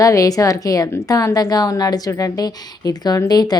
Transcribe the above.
వేసేవరకు ఎంత అందంగా ఉన్నాడు చూడండి. ఇదిగోండి.